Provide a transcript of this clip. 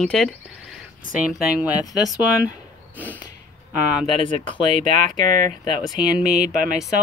Painted. Same thing with this one. That is a clay backer that was handmade by myself.